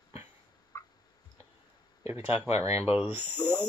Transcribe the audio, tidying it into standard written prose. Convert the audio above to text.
If we talk about rainbows.